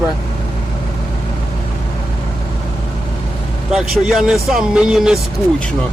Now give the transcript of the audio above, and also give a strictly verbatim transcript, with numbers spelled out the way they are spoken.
Так що я не сам, мені не скучно.